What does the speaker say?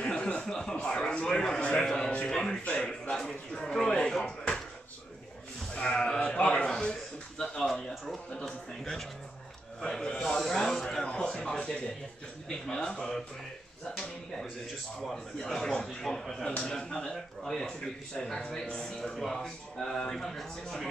End phase, that gets destroyed. Oh yeah, that does a thing. Diagram, pop into a divot. Yeah. Does that put me in the game? Is it just one? Yeah. One. No, I don't have it. Oh yeah, tribute Crusader.